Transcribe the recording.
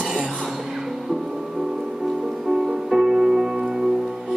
Terre.